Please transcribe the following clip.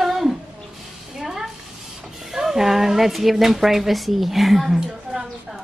Let's give them privacy.